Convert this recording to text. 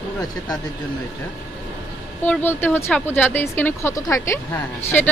আছে তাদের জন্য এটা। পোর বলতে হচ্ছে আপু যাদের স্কিনে ক্ষত থাকে। হ্যাঁ। সেটা।